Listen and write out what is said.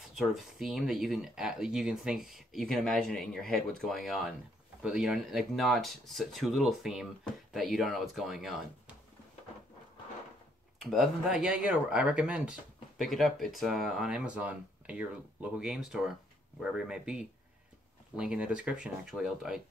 sort of theme that you can imagine it in your head what's going on, but you know, like not too little theme that you don't know what's going on. But other than that, yeah, I recommend pick it up. It's on Amazon, at your local game store, wherever it may be. Link in the description, actually. I